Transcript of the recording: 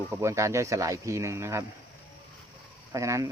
กระบวนการย่อยสลายอีกทีหนึ่งนะครับ เพราะฉะนั้น